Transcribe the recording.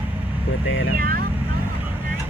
เปิดแต่แล้ว เดี๋ยวเขาส่งยังไง